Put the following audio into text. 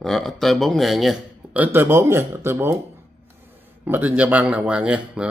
Đó, ST4000 nha, ST4 nha, ST4 Made in Japan là hoàng nha. Đó.